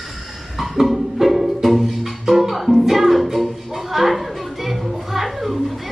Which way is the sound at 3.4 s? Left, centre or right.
Centre.